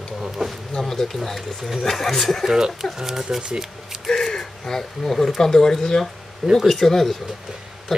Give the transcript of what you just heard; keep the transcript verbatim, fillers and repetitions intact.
何もできないですよ。あ、楽しい。はい、もうフルパンで終わりでしょ。動く必要ないでしょ、だって。